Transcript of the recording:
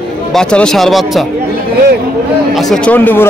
বাচ্চাটা সার বাচ্চা। আচ্ছা, চণ্ডীপুর।